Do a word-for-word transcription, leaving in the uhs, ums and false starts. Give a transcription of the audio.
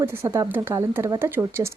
శతాబ్దం కాలం తర్వాత చోటు చేసుకుంది.